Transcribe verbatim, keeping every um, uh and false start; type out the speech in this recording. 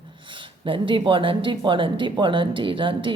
நன்றிப்பா, நன்றிப்பா, நன்றிப்பா, நன்றி, நன்றி.